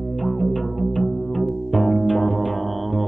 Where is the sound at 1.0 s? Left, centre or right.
Centre.